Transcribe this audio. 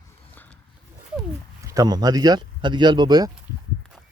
Tamam, hadi gel. Hadi gel babaya.